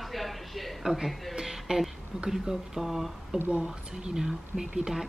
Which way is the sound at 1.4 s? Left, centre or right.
Centre.